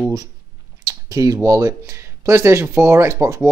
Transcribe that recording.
Keys wallet. PlayStation 4, Xbox One.